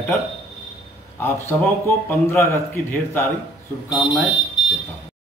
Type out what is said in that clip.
आप सबों को 15 अगस्त की ढेर सारी शुभकामनाएं देता हूँ।